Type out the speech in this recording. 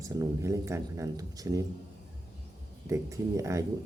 สนุนให้เล่นการพนันทุกชนิด เด็กที่มีอายุ